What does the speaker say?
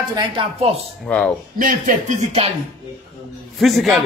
Na in kam fɔs. Wow. Mi ɛn fɛt physically. Physically.